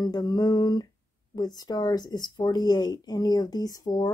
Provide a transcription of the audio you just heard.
The moon with stars is 48. Any of these four.